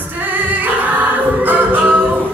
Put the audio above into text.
Stay. Uh-oh.